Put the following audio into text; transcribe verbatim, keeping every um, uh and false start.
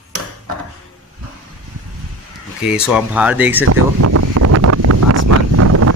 Okay, सो आप बाहर देख सकते हो आसमान।